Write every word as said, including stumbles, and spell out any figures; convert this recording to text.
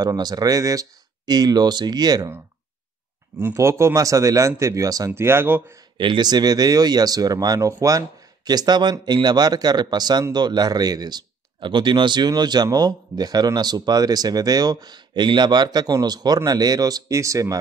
Las redes y lo siguieron. Un poco más adelante vio a Santiago, el de Zebedeo, y a su hermano Juan, que estaban en la barca repasando las redes. A continuación los llamó, dejaron a su padre Zebedeo en la barca con los jornaleros y se